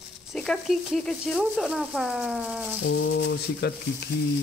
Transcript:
Sikat gigi kecil untuk Nafa. Oh, sikat gigi.